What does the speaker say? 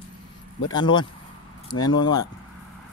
Bứt ăn luôn. Ăn luôn các bạn ạ.